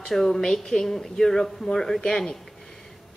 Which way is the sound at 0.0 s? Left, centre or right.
Centre.